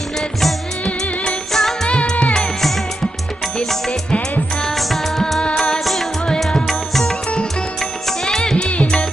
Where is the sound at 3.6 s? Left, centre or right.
Centre.